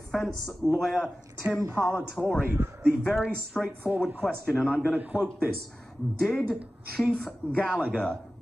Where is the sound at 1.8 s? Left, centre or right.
Left.